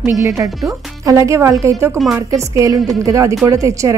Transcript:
మిగిలేటట్టు. అలాగే వాళ్ళకైతే ఒక మార్కర్ స్కేల్ ఉంటుంది కదా, అది కూడా తెచ్చారు.